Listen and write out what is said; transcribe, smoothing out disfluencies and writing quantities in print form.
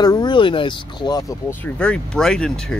A really nice cloth upholstery, very bright interior.